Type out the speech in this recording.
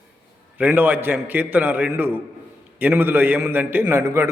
2వ అధ్యాయం కీర్తన 2:8లో ఏముందంటే,